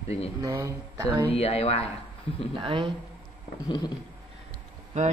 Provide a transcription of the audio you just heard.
Gì nhỉ? Này, tạo Sơn DIY à? Tạo. Vâng.